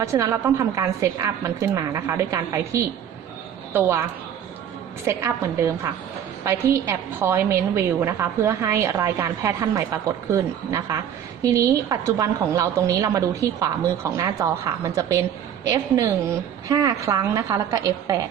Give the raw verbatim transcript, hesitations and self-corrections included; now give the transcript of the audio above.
ราะฉะนั้นเราต้องทำการ set up มันขึ้นมานะคะ ด้วยการไปที่ ตัว Set up เหมือนเดิมค่ะ ไปที่ Appointment View นะคะ เพื่อให้รายการแพทย์ท่านใหม่ปรากฏขึ้นนะคะ ทีนี้ปัจจุบันของเราตรงนี้เรามาดูที่ขวามือของหน้าจอค่ะ มันจะเป็น เอฟ หนึ่ง ห้า ครั้งนะคะ แล้วก็ เอฟ แปด